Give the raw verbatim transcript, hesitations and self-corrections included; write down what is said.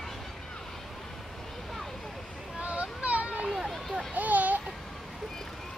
To eat.